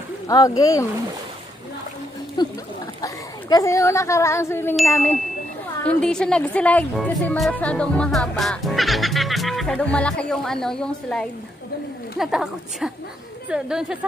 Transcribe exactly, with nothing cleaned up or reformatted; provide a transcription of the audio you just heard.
Oh, game. Kasi nung nakaraang swimming namin, hindi siya nag-slide kasi masyadong mahaba. Masyadong malaki yung ano, yung slide. Natakot siya. So, doon siya sa